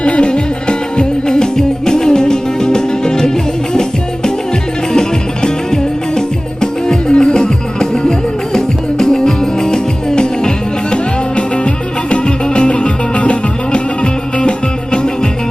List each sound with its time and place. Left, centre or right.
0.0 s music: left
4.9 s music: left
10.9 s music: left